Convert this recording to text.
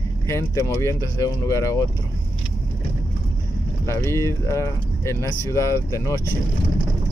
Gente moviéndose de un lugar a otro. La vida en la ciudad de noche.